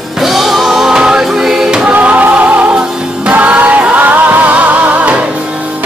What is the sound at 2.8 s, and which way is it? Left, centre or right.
Music, centre.